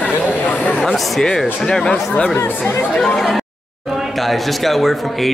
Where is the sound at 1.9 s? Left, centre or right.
Left.